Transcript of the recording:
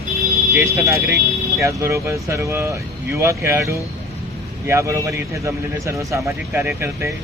ज्येष्ठ नागरिक, त्याचबरोबर सर्व युवा खेळाडू, याबरोबर इथे जमलेले सर्व सामाजिक कार्यकर्ते.